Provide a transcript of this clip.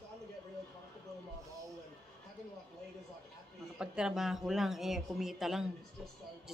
Makapagtrabaho lang, eh, kumita lang.